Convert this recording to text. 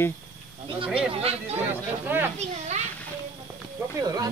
Ngopi heula.